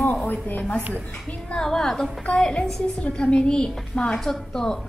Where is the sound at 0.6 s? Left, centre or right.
Left.